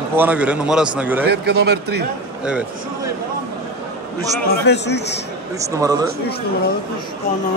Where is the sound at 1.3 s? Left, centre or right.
Right.